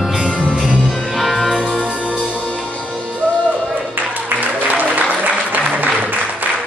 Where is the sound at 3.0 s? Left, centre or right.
Right.